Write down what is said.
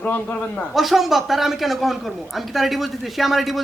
গ্রহণ করবেন না? অসম্ভব, তারা আমি কেন গ্রহণ করবো? আমি কি তারা ডিভোর্স দিচ্ছি? সে আমার ডিভোর্স।